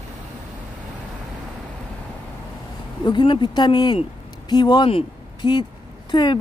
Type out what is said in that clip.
여기는 비타민 B1, B12.